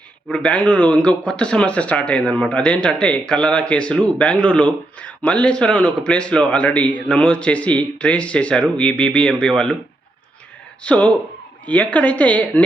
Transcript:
ఇప్పుడు బెంగళూరులో ఇంకో కొత్త సమస్య స్టార్ట్ అయిందనమాట. అదేంటంటే కలరా కేసులు బెంగళూరులో మల్లేశ్వరం అనే ఒక ప్లేస్లో ఆల్రెడీ నమోదు చేసి ట్రేస్ చేశారు ఈ బీబీఎంపీ వాళ్ళు. సో ఎక్కడైతే